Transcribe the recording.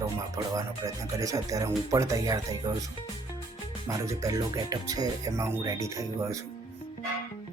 પડવાનો પ્રયત્ન કરે છે. અત્યારે હું પણ તૈયાર થઈ ગયો છું. મારો જે પહેલો ગેટઅપ છે એમાં હું રેડી થઈ ગયો છું.